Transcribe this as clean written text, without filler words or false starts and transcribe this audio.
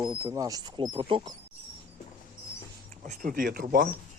Наш склопроток. Ось тут є труба.